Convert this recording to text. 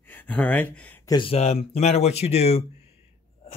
All right? Because no matter what you do,